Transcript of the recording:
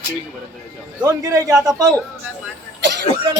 दोन गिराईक आता पाहू.